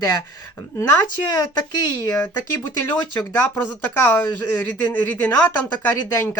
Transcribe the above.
Наче такий бутильочок, да, така рідина там така ріденька.